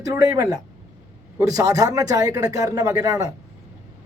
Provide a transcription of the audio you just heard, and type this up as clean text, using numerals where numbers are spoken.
ത്തിലൂടെയുമല്ല. ഒരു സാധാരണ ചായക്കടക്കാരന്റെ മകനാണ്.